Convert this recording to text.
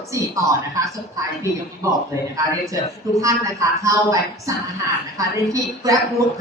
4 ต่อนะคะสุดท้ายปีอย่างที่บอกเลยนะคะเรียนเชิญทุกท่านนะคะเข้าไปสั่งอาหารนะคะได้ที่ Grab Food.